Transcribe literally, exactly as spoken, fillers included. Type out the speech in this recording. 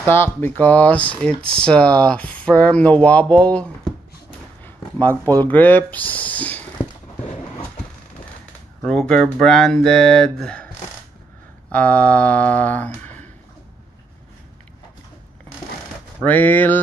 Stock because it's uh, firm, no wobble. Magpul grips, Ruger branded uh, rail.